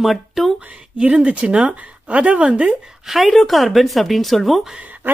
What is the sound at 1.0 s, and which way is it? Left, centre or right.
Speech, right.